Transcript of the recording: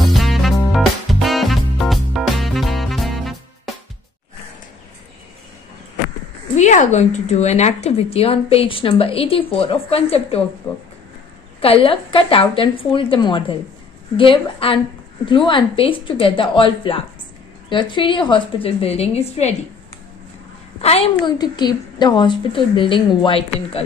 We are going to do an activity on page number 84 of Concept Workbook. Color, cut out and fold the model. Give and glue and paste together all flaps. Your 3D hospital building is ready. I am going to keep the hospital building white in color.